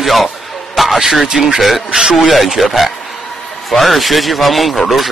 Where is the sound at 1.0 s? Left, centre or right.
Centre.